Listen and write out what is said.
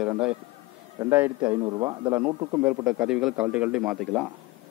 2500 ரூபா. இதில் 100க்கும் மேற்பட்ட கருவிகள் கழட்டி கழட்டி மாற்றிக்கலாம்.